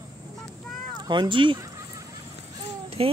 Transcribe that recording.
हाँ जी।